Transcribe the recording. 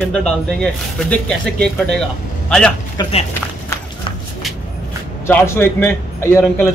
अंदर डाल देंगे, फिर देख कैसे केक कटेगा। आजा करते हैं। 401 में अय्यर अंकल।